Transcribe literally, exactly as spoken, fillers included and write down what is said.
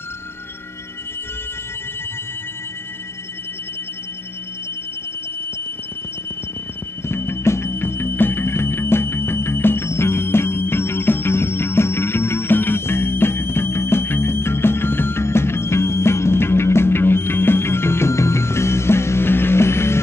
(no speech)